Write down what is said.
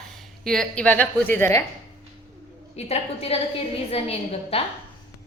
ಇವಾಗ ಕೂತಿದ್ದಾರೆ. ಈ ಥರ ಕೂತಿರೋದಕ್ಕೆ ರೀಸನ್ ಏನು ಗೊತ್ತಾ?